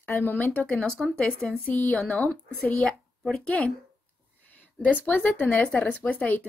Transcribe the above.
Al momento que nos contesten sí o no, sería ¿por qué? Después de tener esta respuesta y